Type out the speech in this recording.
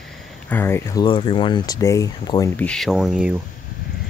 Alright, hello everyone. Today I'm going to be showing you